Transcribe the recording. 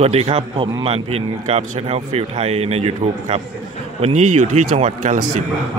วัสดีครับ ผมมานพินกับ Channel ฟิลไทยใน YouTube ครับ วันนี้อยู่ที่จังหวัดกาฬสินธุ์